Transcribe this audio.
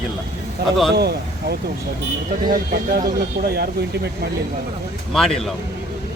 ಇಲ್ಲ. ಅದು ಅವತ್ತು ಮೃತದೇಹ ಪತ್ತೆ ಆದಾಗಲೂ ಕೂಡ ಯಾರಿಗೂ ಇಂಟಿಮೇಟ್ ಮಾಡಲಿಲ್ಲ. ಮಾಡಿಲ್ಲ ಅವರು.